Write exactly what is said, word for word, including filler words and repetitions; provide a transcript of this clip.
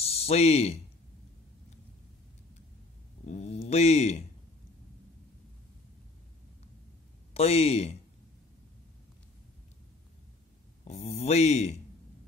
Си, Ди, Ти, Зи.